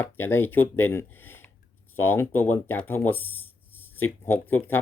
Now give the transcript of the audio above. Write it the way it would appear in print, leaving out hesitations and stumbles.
จะได้ชุดเด่น 2 ตัวบนจากทั้งหมด 16 ชุดครับ